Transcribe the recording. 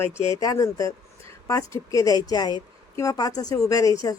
आहे. त्यानंतर 5 ठिपके द्यायचे आहेत किंवा 5 असे उभ्या रेषा.